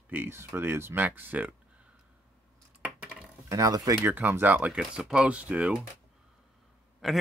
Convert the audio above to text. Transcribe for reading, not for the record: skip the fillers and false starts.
Piece for his mech suit. And now the figure comes out like it's supposed to. And